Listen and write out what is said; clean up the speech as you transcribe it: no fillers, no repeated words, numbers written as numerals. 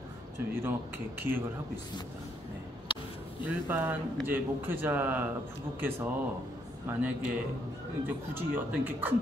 좀 이렇게 기획을 하고 있습니다. 네. 일반 이제 목회자 부부께서 만약에 이제 굳이 어떤 이렇게 큰